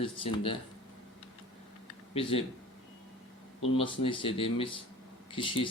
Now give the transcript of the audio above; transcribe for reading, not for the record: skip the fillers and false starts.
İçinde bizim bulmasını istediğimiz kişiyi.